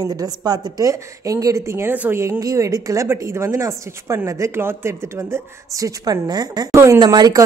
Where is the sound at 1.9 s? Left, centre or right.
Right.